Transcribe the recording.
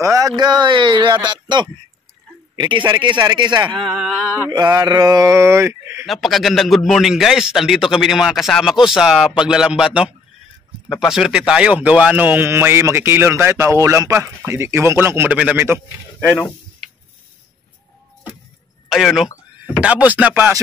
Agay, to. Rikisa, Rikisa, Rikisa. Aroy. Napakagandang good morning, guys. Nandito kami ng mga kasama ko sa paglalambat, no. Napaswerte tayo. Gawa nung may makikilo na tayo at mauulam pa. Iwan ko lang kung madami-dami ito. Ayun, no. Ayun, no. Tapos.